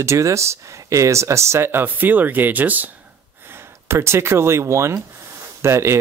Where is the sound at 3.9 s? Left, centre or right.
Right.